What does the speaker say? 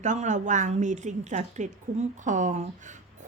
ต้องระวังมีสิ่งศักดิ์สิทธิ์คุ้มครอง